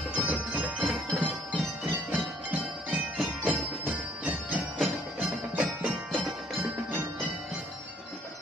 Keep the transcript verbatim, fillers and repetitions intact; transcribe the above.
(no speech)